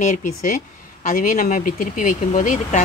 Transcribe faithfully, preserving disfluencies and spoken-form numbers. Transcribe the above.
நேர் பீஸு. அதுவே நம்ம இப்படி திருப்பி வைக்கும்போது இது கிராஸ்.